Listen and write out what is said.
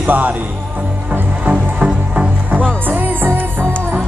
Body.